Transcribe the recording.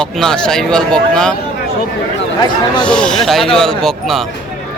বকনা, শাহিওয়াল বকনা, শাহিওয়াল বকনা।